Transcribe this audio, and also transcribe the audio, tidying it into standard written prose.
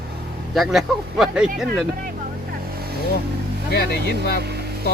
จักแล้ว บ่ได้ยินเลยนะ โอ้แม่ได้ยินว่า